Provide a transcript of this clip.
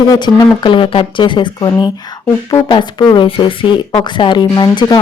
చిన్న ముక్కలుగా కట్ చేసేసుకొని ఉప్పు పసుపు వేసేసి ఒకసారి మంచిగా.